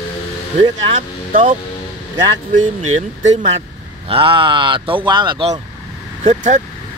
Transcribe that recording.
Huyết áp tốt, các viêm nhiễm tim mạch, tốt quá bà con. Kích thích.